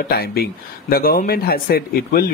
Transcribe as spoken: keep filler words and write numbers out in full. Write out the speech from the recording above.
Time being. The government has said it will